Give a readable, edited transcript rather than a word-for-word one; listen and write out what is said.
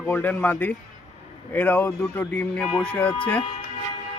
Golden মাদি, এরাও দুটো ডিম নিয়ে বসে আছে।